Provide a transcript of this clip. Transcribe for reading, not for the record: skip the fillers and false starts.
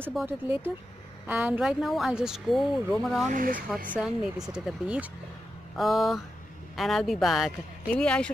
About it later. And right now I'll just go roam around in this hot sun, maybe sit at the beach, and I'll be back. Maybe I should.